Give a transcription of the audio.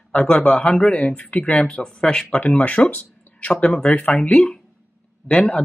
I've got about 150 grams of fresh button mushrooms. Chop them up very finely. Then I'm